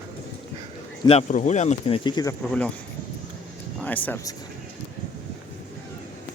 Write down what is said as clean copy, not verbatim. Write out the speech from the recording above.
Для прогулянок і не тільки для прогулянок, а й сербська.